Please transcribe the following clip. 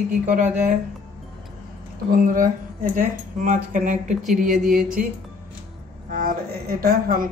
কি করা যায়। তো বন্ধুরা, এই যে মাঝখানে একটু চিরিয়ে দিয়েছি, আর এটা হালকা।